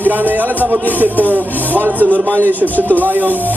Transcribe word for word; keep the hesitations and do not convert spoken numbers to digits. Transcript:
Wygranej, ale zawodnicy po walce normalnie się przytulają.